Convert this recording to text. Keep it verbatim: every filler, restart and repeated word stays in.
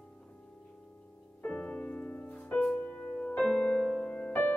(no speech)